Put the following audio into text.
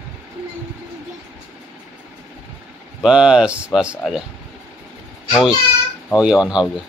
बस बस आजा, हो गया, ऑन हो गया।